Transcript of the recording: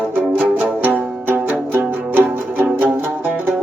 (no speech)